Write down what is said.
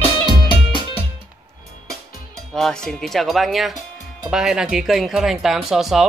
Rồi, xin kính chào các bác nhé. Các bác hãy đăng ký kênh Khắc Thanh 866.